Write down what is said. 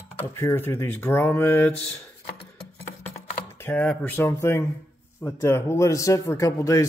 Up here through these grommets, cap or something. But we'll let it sit for a couple days.